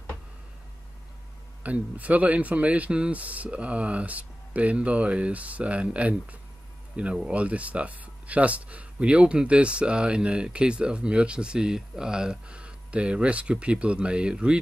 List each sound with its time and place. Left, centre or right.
1.6 s speech: right